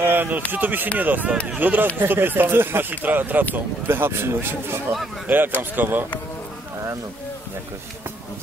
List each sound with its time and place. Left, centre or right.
0.0 s speech: right